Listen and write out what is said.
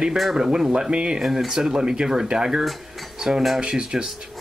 Bear, but it wouldn't let me, and instead it let me give her a dagger. So now she's just